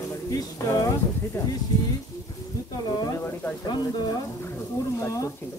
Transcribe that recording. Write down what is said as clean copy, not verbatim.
পৃষ্ঠ, ঋষি, সুতল, ছন্দ, কূর্ম।